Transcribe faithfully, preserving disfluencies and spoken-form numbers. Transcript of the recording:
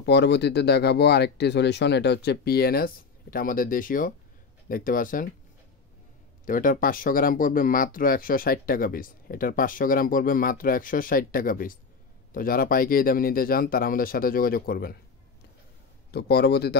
পরবর্তীতে দেখাবো আরেকটি সলিউশন, এটা হচ্ছে পিএনএস, এটা আমাদের দেশীয়, দেখতে পাচ্ছেন। তো এটার পাঁচশো গ্রাম পড়বে মাত্র একশো ষাট টাকা পিস। এটার পাঁচশো গ্রাম পড়বে মাত্র একশো ষাট টাকা পিস। তো যারা পাইকারি দামে নিতে চান তারা আমাদের সাথে যোগাযোগ করবেন। তো পরবর্তীতে।